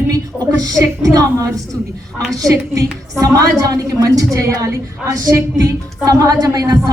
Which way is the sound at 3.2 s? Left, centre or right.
Right.